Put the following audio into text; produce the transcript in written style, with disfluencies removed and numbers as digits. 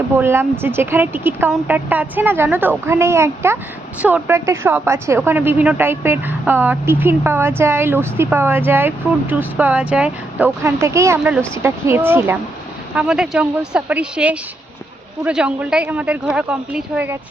বললাম যে যেখানে টিকিট কাউন্টারটা আছে না জানো তো, ওখানেই একটা ছোট একটা শপ আছে, ওখানে বিভিন্ন টাইপের টিফিন পাওয়া যায়, লস্যি পাওয়া যায়, ফ্রুট জুস পাওয়া যায়। তো ওখান থেকেই আমরা লস্যিটা খেয়েছিলাম। আমাদের জঙ্গল সাফারি শেষ, পুরো জঙ্গলটাই আমাদের ঘোরা কমপ্লিট হয়ে গেছে।